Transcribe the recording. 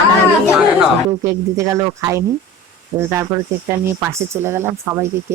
তো কেক দিতে গেল, ও খায়নি। তো তারপরে কেকটা নিয়ে পাশে চলে গেলাম, সবাইকে।